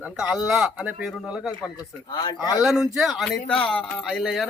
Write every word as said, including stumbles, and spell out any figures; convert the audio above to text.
అంటే అల్లా అనే పేరు ఉన్న వాళ్ళకి అది పనికొస్తుంది. అల్ల నుంచే అనిత, ఐలయ్య.